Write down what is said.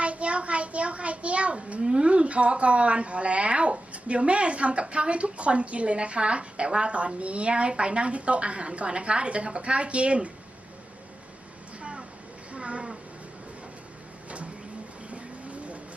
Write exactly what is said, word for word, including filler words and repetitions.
ไข่เจียว ไข่เจียว ไข่เจียว อืม พอก่อนพอแล้ว เดี๋ยวแม่จะทำกับข้าวให้ทุกคนกินเลยนะคะ แต่ว่าตอนนี้ให้ไปนั่งที่โต๊ะอาหารก่อนนะคะ เดี๋ยวจะทำกับข้าวให้กิน ค่ะ ค่ะ